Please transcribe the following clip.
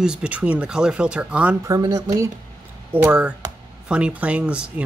Choose between the color filter on permanently or FunnyPlaying's, you